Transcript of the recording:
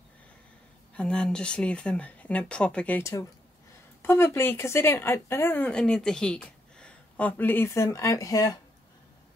And then just leave them in a propagator. Probably because they don't, I don't think they need the heat. I'll leave them out here.